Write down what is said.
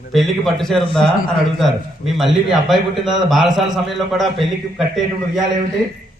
పెళ్లికి పట్టు చీర ఉందా అని అడుగుతారు. మళ్ళీ మీ అబ్బాయి పుట్టిన తర్వాత బారసాల సమయంలో కూడా పెళ్లికి కట్టేటువంటి ఉయ్యాలు ఏమిటి?